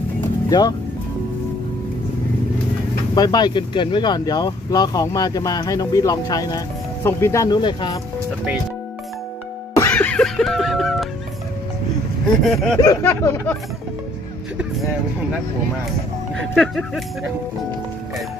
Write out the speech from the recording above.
เดี๋ยว ใบๆเกินๆไว้ก่อนเดี๋ยวรอของมาจะมาให้น้องบิ๊กลองใช้นะส่งบิลด้านนู้นเลยครับ สเปซ แม่มันน่ากลัวมาก ไก่